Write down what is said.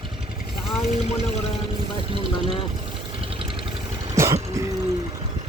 চাল মনে করেন 22 মন ধানে।